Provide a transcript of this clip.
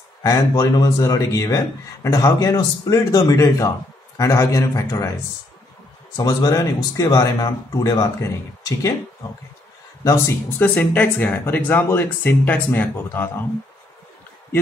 And polynomials are already given, and how can you split the middle term and how can you factorize, समझ में रहे नहीं, उसके बारे में हम टुडे बात करेंगे, ठीक है। Okay, now see उसका सिंटैक्स क्या है। फॉर एग्जांपल एक सिंटैक्स मैं आपको बताता हूँ। ये।